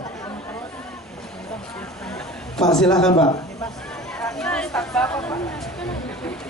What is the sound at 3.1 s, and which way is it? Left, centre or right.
Speech, left.